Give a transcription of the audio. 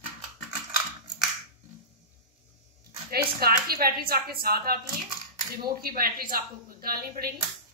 Guys, car की batteries आपके साथ आती हैं, रिमोट की बैटरीज आपको खुद डालनी पड़ेंगी।